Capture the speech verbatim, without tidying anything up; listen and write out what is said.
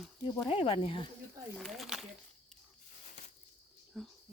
อยู่บ่ได้บัดนี้ค่ะ